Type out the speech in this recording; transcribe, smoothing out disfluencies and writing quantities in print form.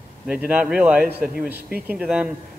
They did not realize that he was speaking to them